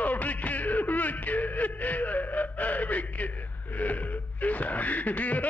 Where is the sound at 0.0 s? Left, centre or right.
Left.